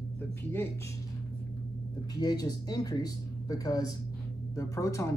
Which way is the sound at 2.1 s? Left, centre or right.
Centre.